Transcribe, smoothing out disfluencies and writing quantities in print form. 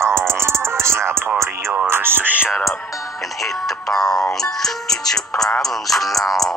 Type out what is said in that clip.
Own. It's not part of yours, so shut up and hit the bong. Get your problems along.